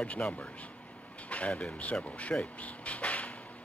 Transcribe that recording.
Numbers and in several shapes.